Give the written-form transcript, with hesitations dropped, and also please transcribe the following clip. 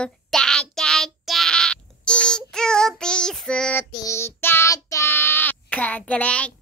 哒哒哒，一组比四滴哒哒，可个嘞。